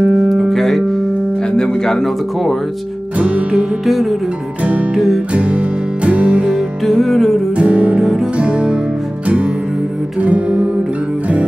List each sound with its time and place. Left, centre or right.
0.3 s music: centre
1.9 s speech: centre
3.2 s music: right
3.8 s speech: centre
4.9 s music: centre
5.3 s music: right
6.9 s speech: centre
7.5 s music: right
8.0 s music: centre
8.4 s music: right
10.2 s music: right